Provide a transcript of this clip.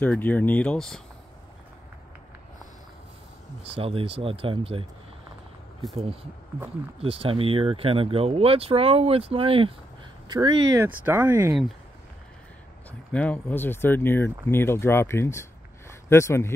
Third year needles. I sell these a lot of times. People this time of year kind of go, what's wrong with my tree? It's dying. It's like, no, those are third year needle droppings. This one